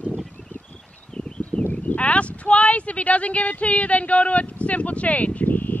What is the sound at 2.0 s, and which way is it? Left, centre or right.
Speech, left.